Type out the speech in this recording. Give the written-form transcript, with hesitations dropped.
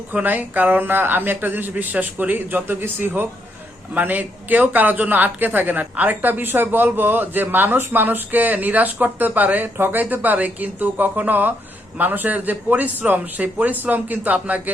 দুঃখ নাই, কারণ আমি একটা জিনিস বিশ্বাস করি, যত কিছুই হোক মানে কেউ কারোর জন্য আটকে থাকে না। আরেকটা বিষয় বলবো যে মানুষ মানুষকে নিরাশ করতে পারে, ঠকাইতে পারে, কিন্তু কখনো মানুষের যে পরিশ্রম, সেই পরিশ্রম কিন্তু আপনাকে।